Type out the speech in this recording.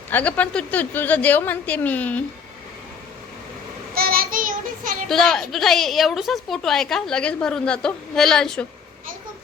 अगं पण तू तू तुझं जेव म्हणते मी. तर आता एवढं सारं. तुझा एवढूसाच पोटू आहे का? लगेच भरून जातो. हे अंशू. आणि खूप.